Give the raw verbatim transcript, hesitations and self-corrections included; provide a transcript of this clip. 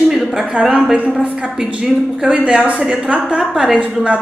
Tímido pra caramba, então pra ficar pedindo, porque o ideal seria tratar a parede do lado.